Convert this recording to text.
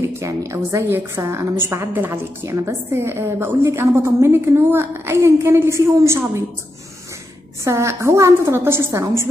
يعني أو زيك، فأنا مش بعدل عليكي، أنا بس بقول لك، أنا بطمنك ان هو ايا كان اللي فيه هو مش عبيط. فهو عنده 13 سنة ومش.